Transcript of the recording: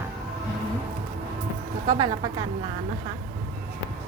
แล้วก็ใบรับประกันร้านนะคะ